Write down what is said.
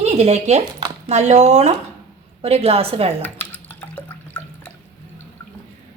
ഇനി ഇതിലേക്ക് നല്ലോണം ഒരു ഗ്ലാസ് വെള്ളം.